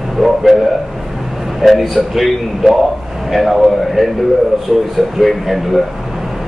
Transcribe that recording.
Rottweiler, and it's a trained dog, and our handler also is a trained handler.